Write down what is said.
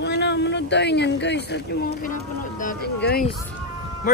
Ano, manood tayo niyan, guys. At yung mga pinapanood natin, guys.